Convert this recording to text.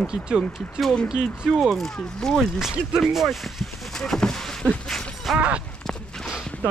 Тёмки, Тёмки, Тёмки, божечки ты мой! А!